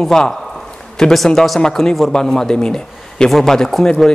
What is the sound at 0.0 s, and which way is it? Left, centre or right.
A man's voice, centre.